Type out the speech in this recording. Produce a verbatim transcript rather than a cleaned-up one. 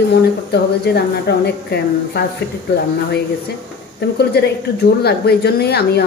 মনে করতে হবে যে রান্নাটা অনেক পারফেক্ট একটু রান্না হয়ে গেছে। তো আমি কলিজাটা একটু ঝোল রাখবো, এই জন্যই আমি।